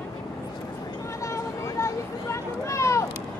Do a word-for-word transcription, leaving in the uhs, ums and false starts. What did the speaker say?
Come on, Alameda, you can rock and roll!